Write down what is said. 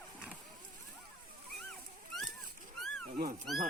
Tamam, tamam.